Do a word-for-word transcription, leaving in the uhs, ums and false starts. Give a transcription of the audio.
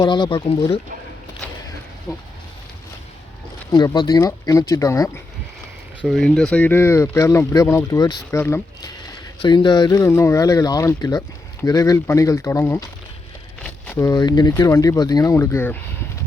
ஓவராலாக பார்க்கும்போது இங்கே பார்த்தீங்கன்னா இணைச்சிட்டாங்க. ஸோ இந்த சைடு பேரளம், இப்படியே போனால் டுவர்ட்ஸ் பேரளம். ஸோ இந்த இதில் இன்னும் வேலைகள் ஆரம்பிக்கல, விரைவில் பணிகள் தொடங்கும். ஸோ இங்கே நிற்கிற வண்டி பார்த்தீங்கன்னா உங்களுக்கு.